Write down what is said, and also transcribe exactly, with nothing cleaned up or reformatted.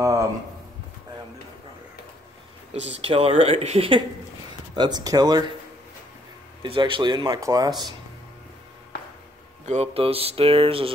Um, this is Keller right here. That's Keller. He's actually in my class. Go up those stairs. There's